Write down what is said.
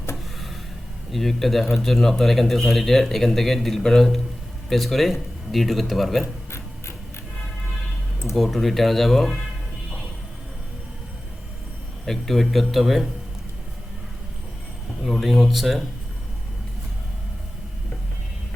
ইফেক্টটা দেখার জন্য আপনারা এখান থেকে চাইলে এখান থেকে delete button press করে ডিলিট করতে পারবেন। গো টু রিটার্নে যাব, একটু ওয়েট করতে হবে, লোডিং হচ্ছে।